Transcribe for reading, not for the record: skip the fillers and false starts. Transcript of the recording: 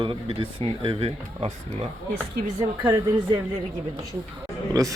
Birisinin evi aslında. Eski bizim Karadeniz evleri gibi düşün. Burası.